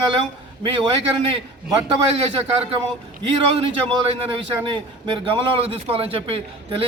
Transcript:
మీ వైఖరిని బట్టబయలు చేసే కార్యక్రమం ఈ రోజు నుంచే మొదలైందనే విషయాన్ని మీరు గమనంలోకి తీసుకోవాలని చెప్పి.